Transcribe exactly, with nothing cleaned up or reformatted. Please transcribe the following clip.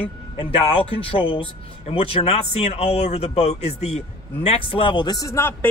And dial controls. And what you're not seeing all over the boat is the next level. This is not